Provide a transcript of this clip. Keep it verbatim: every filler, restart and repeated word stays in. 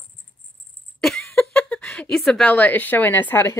Isabella is showing us how to